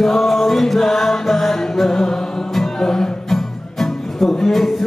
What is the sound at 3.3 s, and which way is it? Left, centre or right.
Music, centre.